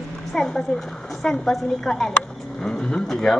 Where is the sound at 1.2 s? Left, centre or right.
Centre.